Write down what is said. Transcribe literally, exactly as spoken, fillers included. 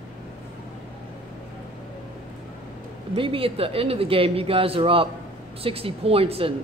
Maybe at the end of the game, you guys are up sixty points and